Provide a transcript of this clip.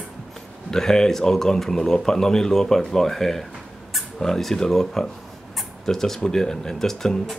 The hair is all gone from the lower part. Normally, lower part is a lot of hair. You see the lower part. Just put it and just turn.